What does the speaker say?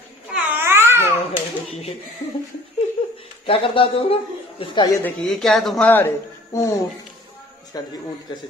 देखिए क्या करता है तुम इसका, ये देखिए ये क्या है तुम्हारे ऊंट, इसका देखिए ऊंट कैसे।